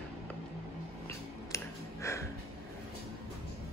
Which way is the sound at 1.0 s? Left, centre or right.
Centre.